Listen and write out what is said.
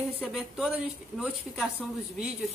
Receber toda a notificação dos vídeos.